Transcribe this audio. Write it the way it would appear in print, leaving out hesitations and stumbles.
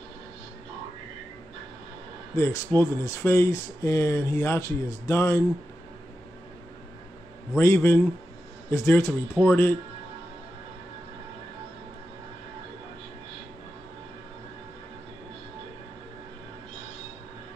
They explode in his face, and Heihachi is done. Raven is there to report it.